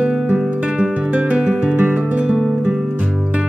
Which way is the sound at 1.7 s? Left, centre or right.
Right.